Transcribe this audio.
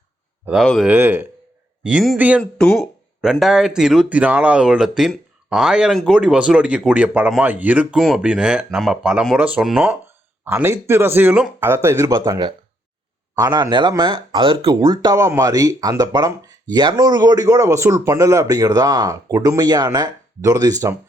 அதாவது இந்தியன் 2 2024வது வருடத்தின் 1000 கோடி வசூல் அடிக்கக்கூடிய படமாக இருக்கும் அப்படின்னு நம்ம பலமுறை சொன்னோம். அனைத்து ரசிகர்களும் அதைத்தான் எதிர்பார்த்தாங்க. ஆனால் நிலைமை அதற்கு உல்டாவாக மாறி அந்த படம் 200 கோடி கூட வசூல் பண்ணலை அப்படிங்கிறது தான் கொடுமையான துரதிர்ஷ்டம்.